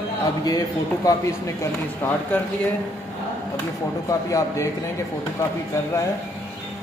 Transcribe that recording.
अब ये photo copy इसने करनी स्टार्ट कर दी है। अब ये फ़ोटो कॉपी आप देख रहे हैं कि फ़ोटो कॉपी कर रहा है।